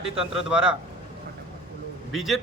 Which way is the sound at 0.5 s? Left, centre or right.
Centre.